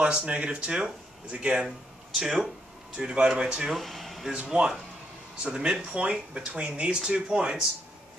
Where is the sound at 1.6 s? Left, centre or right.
Centre.